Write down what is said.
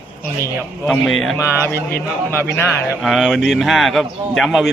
ต้องมีครับ ต้องมีนะ มาวินวินมาวินห้าครับ เออวินห้าก็ย้ำมาวิน